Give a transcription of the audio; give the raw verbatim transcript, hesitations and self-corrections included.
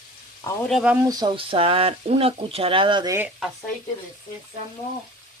Ahora vamos a usar una cucharada de aceite de sésamo.